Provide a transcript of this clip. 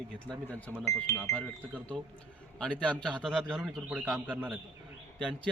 घेतला. मी त्यांचा मनापासून आभार व्यक्त करतो आणि ते आमच्या हातात हात घालून इथून पुढे काम करणार आहेत. त्यांची.